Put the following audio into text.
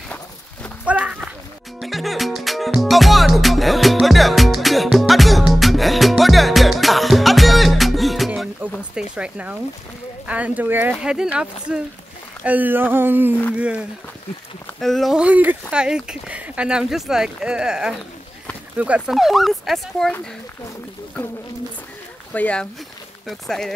Hola! In Ogun State right now, and we're heading up to a long hike, and I'm just like, we've got some police escort, but yeah, we're excited.